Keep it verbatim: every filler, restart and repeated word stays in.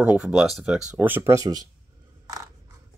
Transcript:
Hole for blast effects or suppressors.